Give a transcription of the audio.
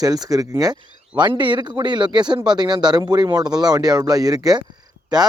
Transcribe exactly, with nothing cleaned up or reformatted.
சேல்ஸ்க்கு இருக்குங்க. வண்டி இருக்கக்கூடிய லொக்கேஷன் பார்த்தீங்கன்னா தருமபுரி மாவட்டத்தில் தான் வண்டி அவைலபிளாக இருக்குது.